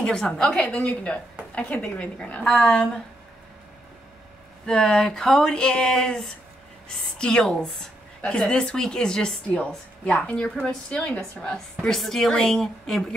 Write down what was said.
Think of something. Okay, then you can do it. I can't think of anything right now. The code is steals. Because this week is just steals. Yeah. And you're pretty much stealing this from us. You're stealing.